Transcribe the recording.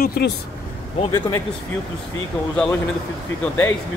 Filtros, vamos ver como é que os filtros ficam, os alojamentos do filtro ficam 10 mil.